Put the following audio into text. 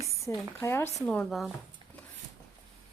Kayarsın oradan.